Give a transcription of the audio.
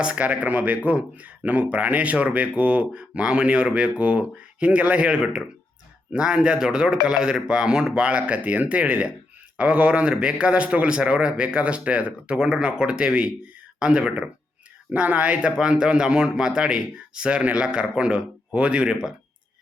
ಕಾರ್ಯಕ್ರಮ ಬೇಕು ನಮಗೆ, ಪ್ರಾಣೇಶ್ ಅವ್ರು ಬೇಕು, ಮಾಮನಿಯವ್ರು ಬೇಕು, ಹೀಗೆಲ್ಲ ಹೇಳಿಬಿಟ್ರು. ನಾ ಅಂದೆ, ದೊಡ್ಡ ದೊಡ್ಡ ಕಲಾವಿದರಪ್ಪ, ಅಮೌಂಟ್ ಭಾಳ ಆಕ್ಕತಿ ಅಂತ ಹೇಳಿದೆ. ಅವಾಗ ಅವ್ರು ಅಂದ್ರೆ, ಬೇಕಾದಷ್ಟು ತೊಗೊಳ್ಳಿ ಸರ್, ಅವ್ರು ಬೇಕಾದಷ್ಟು ತೊಗೊಂಡ್ರೆ ನಾವು ಕೊಡ್ತೇವೆ ಅಂದುಬಿಟ್ರು. ನಾನು ಆಯ್ತಪ್ಪ ಅಂತ ಒಂದು ಅಮೌಂಟ್ ಮಾತಾಡಿ ಸರ್ನೆಲ್ಲ ಕರ್ಕೊಂಡು ಹೋದಿವ್ರಿಪ್ಪ.